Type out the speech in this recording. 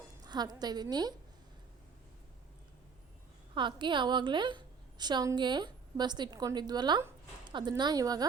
ಹಾಕ್ತಾಯಿದ್ದೀನಿ. ಹಾಕಿ ಆವಾಗಲೇ ಶಾವಿಗೆ ಬಸ್ದಿಟ್ಕೊಂಡಿದ್ವಲ್ಲ, ಅದನ್ನು ಇವಾಗ.